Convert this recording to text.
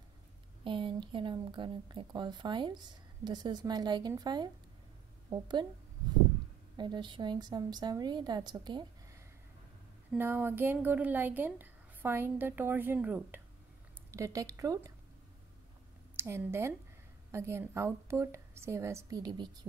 And here I'm gonna click all files. This is my ligand file. Open. It is showing some summary, that's okay. Now again go to ligand, find the torsion root, detect root, and then again output, save as PDBQ.